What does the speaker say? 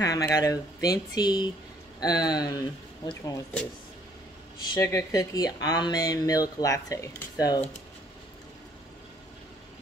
Time I got a venti, which one was this? Sugar cookie almond milk latte. So.